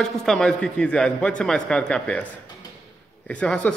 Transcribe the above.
Pode custar mais do que R$ 15, não pode ser mais caro que a peça. Esse é o raciocínio.